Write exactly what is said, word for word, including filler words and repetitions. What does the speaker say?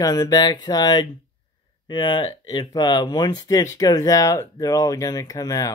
On the back side, yeah, if uh, one stitch goes out, they're all gonna come out.